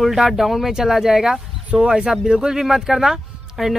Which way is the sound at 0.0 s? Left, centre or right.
Centre.